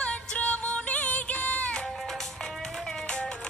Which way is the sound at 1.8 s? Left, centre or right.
Centre.